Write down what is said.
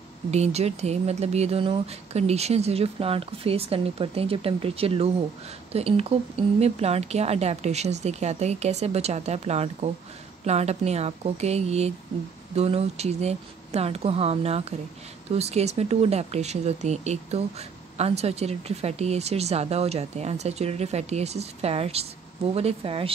Danger थे, मतलब ये दोनों कंडीशंस है जो प्लांट को फेस करनी पड़ते हैं जब टेम्परेचर लो हो, तो इनको इनमें प्लांट क्या अडेप्टेशंस लेके आता है कि कैसे बचाता है प्लांट अपने आप को कि ये दोनों चीज़ें प्लांट को हार्म ना करें। तो उस केस में टू अडेप्टेशंस होती हैं। एक तो unsaturated fatty acid ज़्यादा हो जाते हैं, unsaturated fatty acid fats, वो वाले फैट्स।